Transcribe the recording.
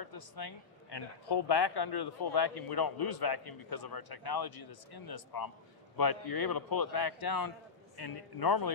This thing and pull back under the full vacuum. We don't lose vacuum because of our technology that's in this pump, but you're able to pull it back down, and normally